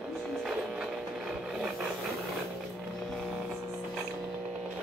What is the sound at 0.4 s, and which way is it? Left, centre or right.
Printer, centre.